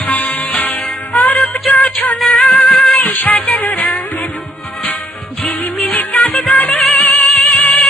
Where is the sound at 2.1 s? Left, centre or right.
Centre.